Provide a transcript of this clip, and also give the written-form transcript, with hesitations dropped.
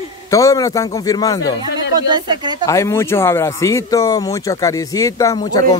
Todo me lo están confirmando. Ya me contó el secreto. Hay muchos abracitos, muchas caricitas, mucha